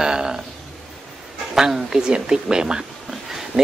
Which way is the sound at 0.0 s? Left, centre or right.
Centre.